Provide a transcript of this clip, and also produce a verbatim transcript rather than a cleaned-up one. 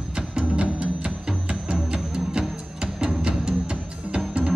(no speech)